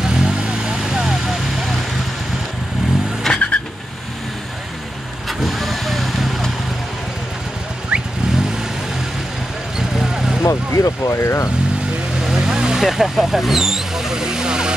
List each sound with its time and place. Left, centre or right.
0.0 s vehicle: centre
3.3 s vehicle: centre
5.4 s vehicle: centre
7.9 s vehicle: right
9.8 s vehicle: centre
10.4 s speech: left
12.2 s vehicle: centre
12.8 s vehicle: centre